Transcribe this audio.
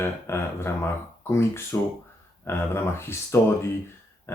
W ramach komiksu, w ramach historii.